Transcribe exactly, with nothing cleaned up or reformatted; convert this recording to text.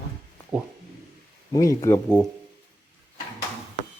โอ้ มึงอีเกือบกู